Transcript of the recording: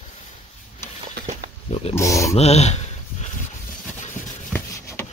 A little bit more on there.